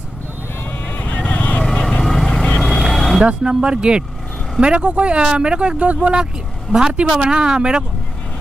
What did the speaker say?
10 number gate. मेरे को एक दोस्त बोला कि भारती भवन, हाँ हाँ मेरे को।